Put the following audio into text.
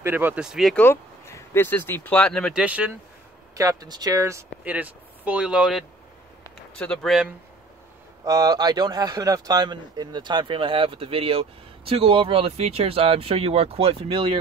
Bit about this vehicle. This is the Platinum Edition, captain's chairs. It is fully loaded to the brim. I don't have enough time in the time frame I have with the video to go over all the features. I'm sure you are quite familiar.